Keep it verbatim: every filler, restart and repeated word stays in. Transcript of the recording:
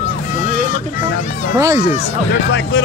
What are they looking for? Prizes. Oh, there's like little.